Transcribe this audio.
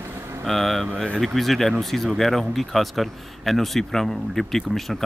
Requisite NOCs वगैरह होंगी, खासकर NOC from deputy commissioner.